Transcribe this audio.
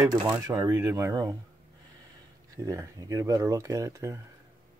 Saved a bunch when I redid my room. See there, you get a better look at it there?